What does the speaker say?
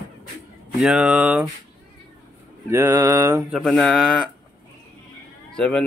Jo. Jo, siapa nak? Siapa?